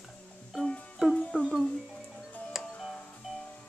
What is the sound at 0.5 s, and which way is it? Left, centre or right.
Music, centre.